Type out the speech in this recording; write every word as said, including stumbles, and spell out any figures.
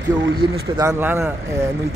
Que eu ia me hospedar lá na, é, no